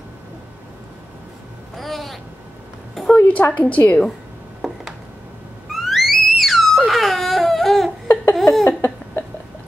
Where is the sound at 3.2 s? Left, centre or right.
Left.